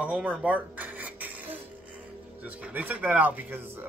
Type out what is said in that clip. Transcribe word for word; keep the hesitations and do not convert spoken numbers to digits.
Homer and Bart. Just kidding. They took that out because